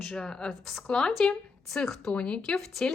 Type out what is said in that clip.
В складі цих тоніків.